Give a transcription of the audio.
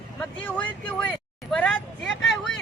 मग जी होईल ती होईल, परत जे काय होईल.